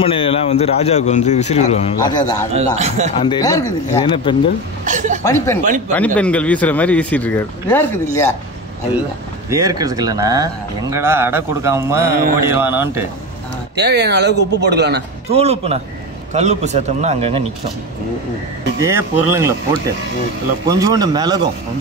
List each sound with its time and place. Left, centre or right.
0.0 s a man's voice: centre
2.5 s a man's voice: right
3.2 s speech: centre
4.8 s a man's voice: right
5.2 s speech: centre
9.5 s speech: centre
13.7 s a man's voice: right
15.2 s a man's voice: right
18.8 s speech: centre
20.6 s speech: centre